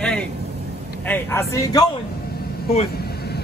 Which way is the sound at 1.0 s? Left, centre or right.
Centre.